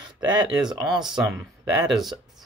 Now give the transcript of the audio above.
That is awesome. That is